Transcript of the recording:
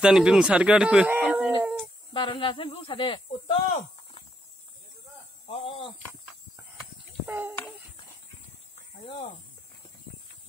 Jani bimung sargra ripu. Baran rasen bung sade. Uttom. Oh, oh. Ayo.